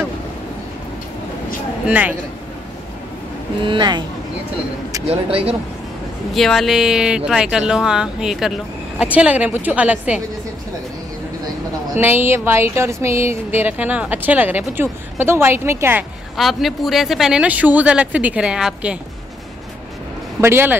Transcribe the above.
नहीं नहीं, ये अच्छे लग रहे हैं। ये वाले ट्राई करो, ये वाले ट्राई कर लो। हाँ ये कर लो, अच्छे लग रहे हैं पुच्चू, अलग से। वजह से अच्छे लग रहे हैं, ये जो डिजाइन बना हुआ है। नहीं ये वाइट और इसमें ये दे रखा है ना, अच्छे लग रहे हैं पुच्चू। बताओ वाइट में क्या है, आपने पूरे ऐसे पहने ना, शूज अलग से दिख रहे हैं आपके, बढ़िया लग।